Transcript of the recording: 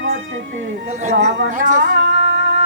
Ravanna.